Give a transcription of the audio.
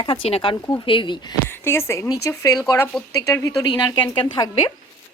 দেখাচ্ছি না কারণ খুব হেভি, ঠিক আছে? নিচে ফ্রেল করা, প্রত্যেকটার ভিতরে inner can can থাকবে।